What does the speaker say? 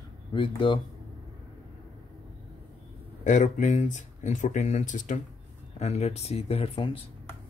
With the Aeroplane's infotainment system. And let's see the headphones.